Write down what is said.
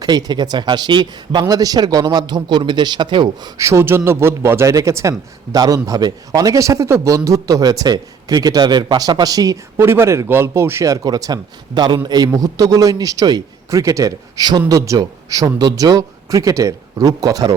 মুখেই থেকেছে হাসি। বাংলাদেশের গণমাধ্যম কর্মীদের সাথেও সৌজন্যবোধ বজায় রেখেছেন দারুণভাবে। অনেকের সাথে তো বন্ধুত্ব হয়েছে। ক্রিকেটারের পাশাপাশি পরিবারের গল্পও শেয়ার করেছেন। দারুণ এই মুহূর্তগুলোই নিশ্চয়ই ক্রিকেটের সৌন্দর্য, সৌন্দর্য ক্রিকেটের রূপকথারও।